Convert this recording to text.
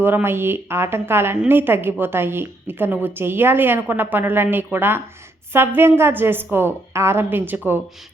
దూరమయ్యి ఆటంకాలన్నీ తగ్గిపోతాయి. ఇక నువ్వు చెయ్యాలి అనుకున్న పనులన్నీ కూడా సవ్యంగా చేసుకో, ఆరంభించుకో.